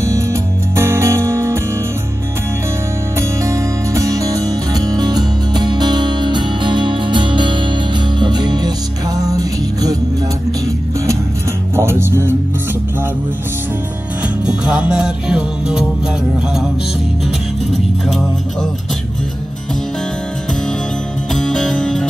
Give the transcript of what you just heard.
Now Genghis Khan, he could not keep all his men supplied with sleep. We'll climb that hill no matter how steep when we come up to it.